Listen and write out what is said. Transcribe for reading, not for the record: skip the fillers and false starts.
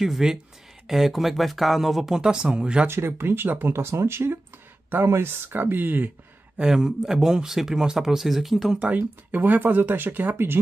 Ver como é que vai ficar a nova pontuação. Eu já tirei o print da pontuação antiga, tá? Mas cabe... É bom sempre mostrar para vocês aqui, então tá aí. Eu vou refazer o teste aqui rapidinho.